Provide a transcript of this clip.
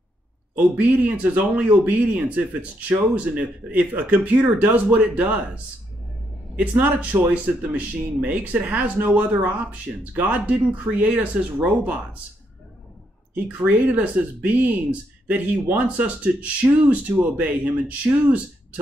Obedience is only obedience if it's chosen. If a computer does what it does, it's not a choice that the machine makes. It has no other options. God didn't create us as robots. He created us as beings that he wants us to choose to obey him and choose to